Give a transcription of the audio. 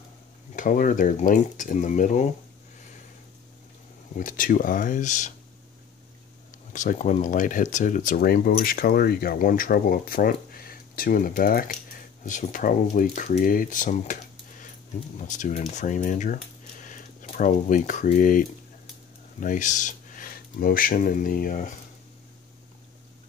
Color, they're linked in the middle with two eyes. Looks like when the light hits it, it's a rainbowish color. You got one treble up front, two in the back. This would probably create some, let's do it in frame, Andrew. Probably create nice motion in the